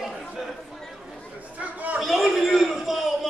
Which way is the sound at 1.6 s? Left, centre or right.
Right.